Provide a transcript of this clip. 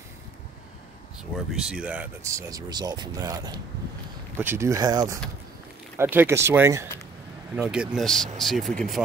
So wherever you see that, that's as a result from that. But you do have, I'd take a swing, you know, getting this, see if we can find.